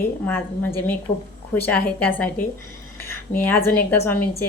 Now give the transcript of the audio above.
म्हणजे मी खूप खुश आहे त्यासाठी. मी अजून एकदा स्वामींचे.